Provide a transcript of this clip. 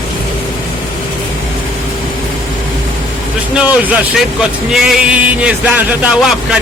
Coś nóż za szybko tnie i nie zdąża ta łapka.